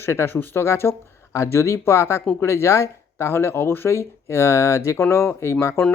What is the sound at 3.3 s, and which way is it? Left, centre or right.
Speech, left.